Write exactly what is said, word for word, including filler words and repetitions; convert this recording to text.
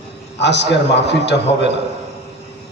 আজকের মাহফিলটা হবে না।